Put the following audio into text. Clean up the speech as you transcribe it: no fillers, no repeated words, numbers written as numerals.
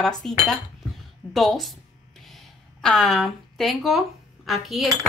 Calabacita, dos. Tengo aquí esta.